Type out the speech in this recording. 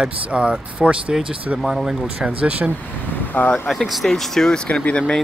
Four stages to the monolingual transition. I think stage two is going to be the main.